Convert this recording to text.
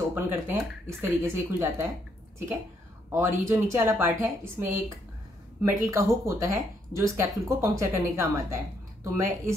Open करते हैं, इस तरीके से ये खुल जाता है, ठीक है। और ये जो नीचे वाला पार्ट है इसमें एक मेटल का हुक होता है जो इस कैप्सूल को पंक्चर करने के काम आता है। तो मैं इस